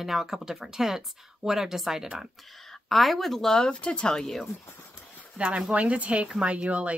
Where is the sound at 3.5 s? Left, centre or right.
Left.